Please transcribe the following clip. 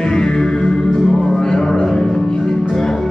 You. All right, all right.